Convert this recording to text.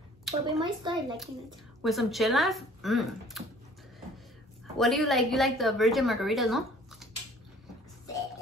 But we might start liking it. With some chelas? Mm. What do you like? You like the virgin margaritas, no?